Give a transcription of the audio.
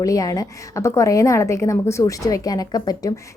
പൊളിയാണ്. അപ്പോൾ കുറേ നാളത്തേക്ക് നമുക്ക് സൂക്ഷിച്ച് വെക്കാനൊക്കെ പറ്റും.